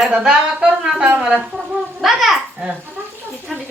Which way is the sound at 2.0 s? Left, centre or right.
Centre.